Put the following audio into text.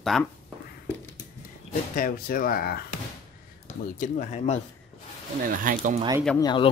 8. Tiếp theo sẽ là 19 và 20. Cái này là hai con máy giống nhau luôn.